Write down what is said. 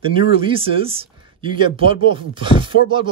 The new releases, you get Blood Bowl, 4 Blood Bowl.